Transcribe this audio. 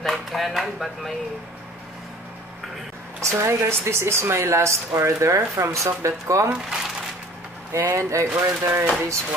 Like Canon, but my... So hi guys, this is my last order from Souq.com, and I ordered this